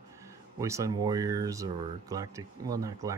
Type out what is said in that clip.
Wasteland Warriors or Galactic, well, not Galactic.